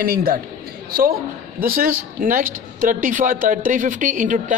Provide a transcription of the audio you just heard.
That. So this is next 35, 350 into 10.